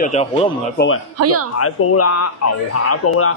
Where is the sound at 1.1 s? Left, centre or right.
Right.